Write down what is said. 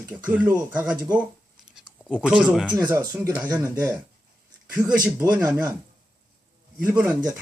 글로 가가지고 거기서 옥중에서 순교를 하셨는데 그것이 뭐냐면 일본은 이제.